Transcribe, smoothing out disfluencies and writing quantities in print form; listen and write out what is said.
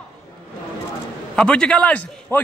Από εκεί καλά είσαι. Όχι.